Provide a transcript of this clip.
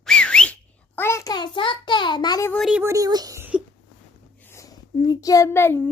Oraka soka, mani buri buri. Mükemmel.